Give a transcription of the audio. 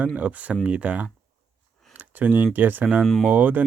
없습니다. 주님께서는 모든